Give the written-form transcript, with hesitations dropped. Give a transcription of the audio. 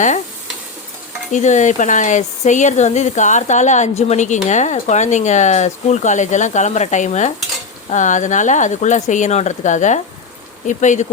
இது இப்போ நான் செய்யறது வந்து இது கார்த்தால 5 மணிக்குங்க. குழந்தைங்க ஸ்கூல் காலேஜெல்லாம் கிளம்புற டைமு. அதனால் அதுக்குள்ளே செய்யணுன்றதுக்காக இப்போ இது.